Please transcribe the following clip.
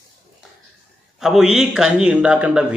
അപ്പോൾ ഈ കഞ്ഞി ഉണ്ടാക്കേണ്ട